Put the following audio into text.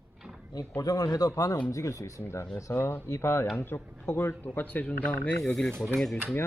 이 고정을 해도 바는 움직일 수 있습니다. 그래서 이 바 양쪽 폭을 똑같이 해준 다음에 여기를 고정해 주시면.